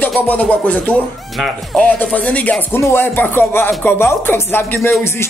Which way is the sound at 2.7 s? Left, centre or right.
Left.